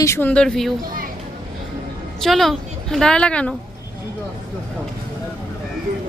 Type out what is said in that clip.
সুন্দর ভিউ। চলো, দাঁড়ালা কেন?